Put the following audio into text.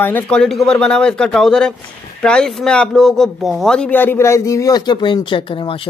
Finest quality के ऊपर बना हुआ इसका ट्राउजर है। प्राइस में आप लोगों को बहुत ही प्यारी प्राइस दी हुई है और इसके प्रिंट चेक करें माशाअल्लाह।